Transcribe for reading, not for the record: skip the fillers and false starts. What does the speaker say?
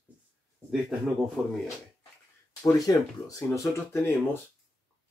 De estas no conformidades. Por ejemplo, si nosotros tenemos